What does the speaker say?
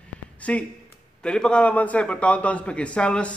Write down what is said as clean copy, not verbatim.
See, dari pengalaman saya bertahun-tahun sebagai sales,